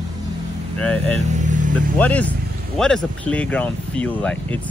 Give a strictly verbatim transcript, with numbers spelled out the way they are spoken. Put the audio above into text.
Right, and the, what is what does a playground feel like? It's